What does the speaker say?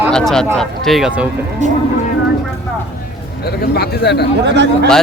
আচ্ছা আচ্ছা আচ্ছা, ঠিক আছে, ওকে।